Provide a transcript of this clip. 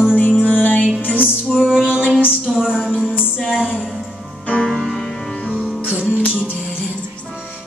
Like the swirling storm inside. Couldn't keep it in.